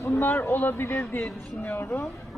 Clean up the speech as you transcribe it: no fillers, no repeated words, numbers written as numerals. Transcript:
Bunlar olabilir diye düşünüyorum.